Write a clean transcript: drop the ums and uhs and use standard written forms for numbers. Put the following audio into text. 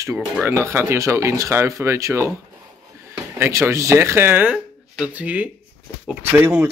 Stoer voor. En dan gaat hij er zo inschuiven, weet je wel. En ik zou zeggen, hè, dat hij op 200.